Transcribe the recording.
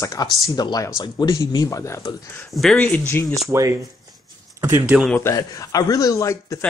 Like, I've seen the light. I was like, what did he mean by that? But very ingenious way of him dealing with that. I really like the fact.